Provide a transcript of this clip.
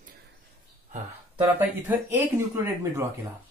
हा, तर आता इथं एक न्यूक्लियोटाइड मी ड्रॉ केला.